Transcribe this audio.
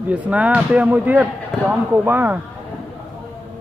វាសនាផ្ទះមួយទៀតចំកូបា។